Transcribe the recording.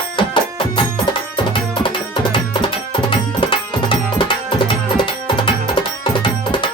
(no speech)